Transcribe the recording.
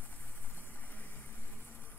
(no speech)